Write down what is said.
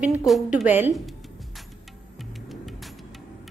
Been cooked well.